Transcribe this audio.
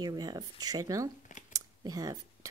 Here we have treadmill, we have